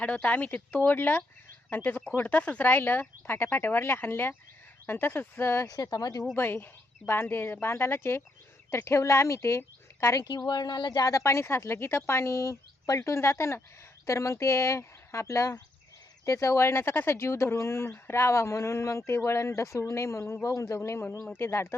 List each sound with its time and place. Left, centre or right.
0.0 s speech: centre
5.6 s speech: left
6.3 s speech: left
10.2 s speech: left
11.1 s speech: left